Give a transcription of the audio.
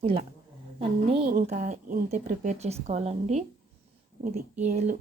ఇలా అన్నీ ఇంకా ఇంతే ప్రిపేర్ చేసుకోవాలండి. ఇది ఏలు.